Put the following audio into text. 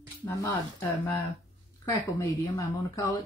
My crackle medium, I'm going to call it.